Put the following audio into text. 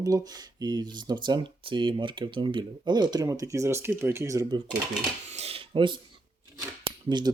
І знавцем цієї марки автомобілів. Але отримав такі зразки, по яких зробив копію. Ось більш.